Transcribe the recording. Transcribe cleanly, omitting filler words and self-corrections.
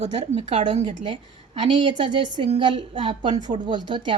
अगोदर मी काढून घेतले आणि याचा जे सिंगल पण फूट बोलतो त्या.